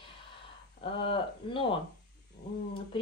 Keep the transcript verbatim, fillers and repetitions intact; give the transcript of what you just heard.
Но при